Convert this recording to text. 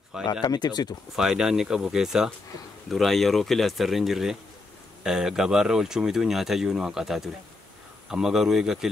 Akkamitti ibsitu? Faayidaa inni qabu keessaa duraan yeroo kilaastarri hin jirre gabaarra oolchuu mituu nyaata iyyuu nu hanqataa ture. Amma garuu eega.